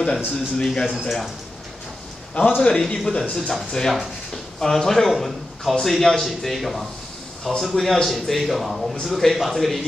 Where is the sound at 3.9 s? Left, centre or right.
Centre.